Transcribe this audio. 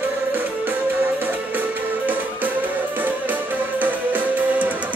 (no speech)